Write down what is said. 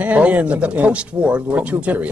In the post-World War II period.